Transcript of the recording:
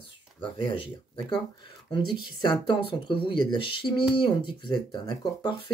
va réagir, d'accord? On me dit que c'est intense entre vous, il y a de la chimie, on me dit que vous êtes un accord parfait.